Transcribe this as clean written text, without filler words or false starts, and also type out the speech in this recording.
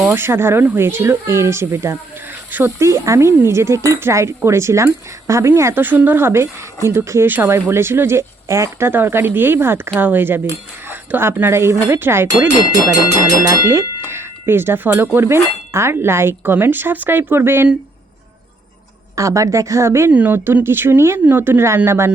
অসাধারণ হয়েছিল এই রেসিপিটা। সত্যিই আমি নিজে থেকেই ট্রাই করেছিলাম, ভাবিনি এত সুন্দর হবে, কিন্তু খেয়ে সবাই বলেছিল যে একটা তরকারি দিয়েই ভাত খাওয়া হয়ে যাবে। তো আপনারা এইভাবে ট্রাই করে দেখতে পারেন। ভালো লাগলে পেজটা ফলো করবেন আর like, comment, subscribe করবেন। আবার দেখা হবে নতুন কিছু নিয়ে, নতুন রান্না বান্না।